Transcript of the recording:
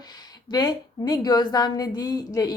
Ve ne gözlemlediğiyle